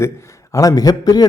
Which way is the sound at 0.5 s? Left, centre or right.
Left.